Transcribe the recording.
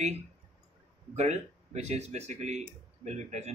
Grill, which is basically will be present.